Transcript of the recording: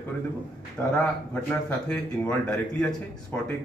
করে দেবো। তারা ঘটনার সাথে ইনভলভ ডাইরেক্টলি আছে স্পটে।